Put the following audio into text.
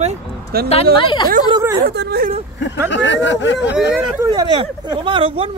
તન્મય. એ બરોબર, તન્મય, તન્મય, તું યાર, મારો ફોન.